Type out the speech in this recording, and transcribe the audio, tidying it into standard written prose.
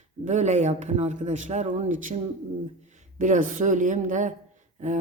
Böyle yapın arkadaşlar. Onun için biraz söyleyeyim de.